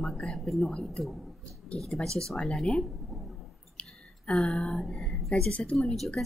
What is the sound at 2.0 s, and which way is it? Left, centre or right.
Speech, centre.